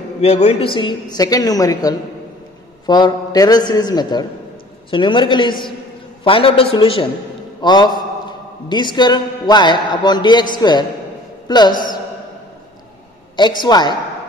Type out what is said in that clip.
We are going to see second numerical for Taylor series method. So numerical is find out the solution of d square y upon dx square plus xy.